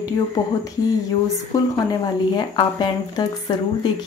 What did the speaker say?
Video बहुत ही useful होने वाली है, आप एंड तक ज़रूर देखिए।